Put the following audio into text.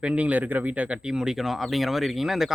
பெண்டிங்கில் இருக்கிற வீட்டை கட்டி முடிக்கணும் அப்படிங்கிற மாதிரி இருக்கீங்கன்னா இந்த